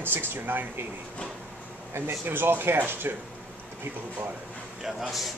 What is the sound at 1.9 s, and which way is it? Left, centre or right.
Speech, right.